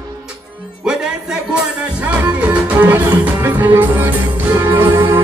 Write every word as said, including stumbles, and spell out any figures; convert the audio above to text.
When they say go on a shocking, hold on, me say the boy them cool.